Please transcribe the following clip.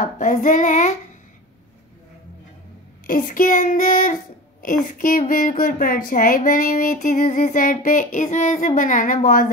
Puzzle है। इसके अंदर इसकी बिल्कुल परछाई बनी हुई थी दूसरी साइड पे, इस वजह से बनाना बहुत।